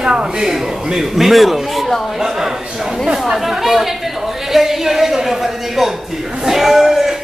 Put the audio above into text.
Melos. Io e lei dobbiamo fare dei conti.